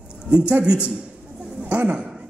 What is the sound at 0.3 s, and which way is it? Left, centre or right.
A man's voice, right.